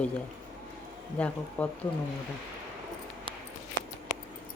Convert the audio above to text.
যায়। দেখো কত নোংরা।